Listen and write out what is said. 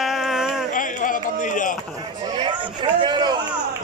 Ahí va la pandilla.